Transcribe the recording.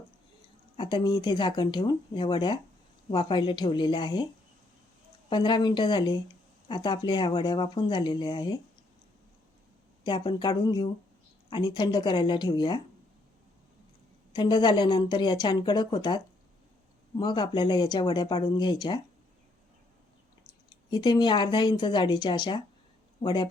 आता मी इथे झाकण ठेवून ह्या वड्या वाफायला ठेवलेल्या आहे. 15 मिनटं झाले. आता आपल्या ह्या वड्या वाफून झालेल्या आहे. त्या आपण काढून घेऊ आणि थंड करायला ठेवूया. थंड झाल्यानंतर या छान कडक होतात. मग आपल्याला याच्या वड्या पाडून घ्यायच्या. इथे मी अर्धा इंच जाडीच्या अशा वड्या.